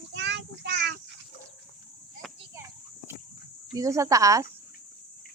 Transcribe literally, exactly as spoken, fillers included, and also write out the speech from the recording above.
Dito sa taas?